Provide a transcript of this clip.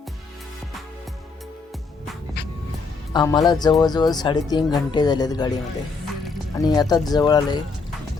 आम्हाला जवळजवळ 3.5 घंटे झालेत गाडीमध्ये आणि आता जवळ आलं आहे.